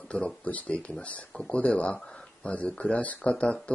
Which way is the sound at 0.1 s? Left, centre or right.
Left.